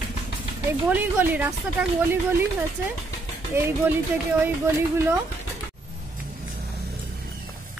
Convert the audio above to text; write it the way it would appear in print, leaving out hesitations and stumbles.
এই গলি গলি রাস্তাটা গলি গলি হয়েছে, এই গলি থেকে ওই গলিগুলো।